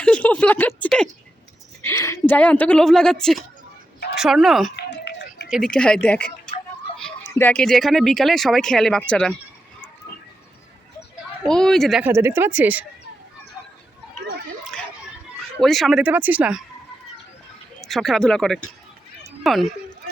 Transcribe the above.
লোভ লাগাচ্ছে জায়ান, তোকে লোভ লাগাচ্ছে। স্বর্ণ, এদিকে হয়, দেখ দেখ, এই যে এখানে বিকালে সবাই খেলে বাচ্চারা। ওই যে দেখা যায়, দেখতে পাচ্ছিস? ওই যে সামনে দেখতে পাচ্ছিস না? সব খেলাধুলা করে।